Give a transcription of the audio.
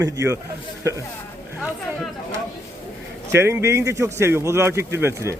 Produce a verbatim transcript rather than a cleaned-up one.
Ediyor. Senin beyin de çok seviyor fotoğraf çektirmesini.